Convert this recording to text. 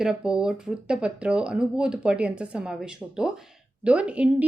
चित्रपट, वृत्तपत्र, अनुबोधपट यांचा समावेश होतो. दोन.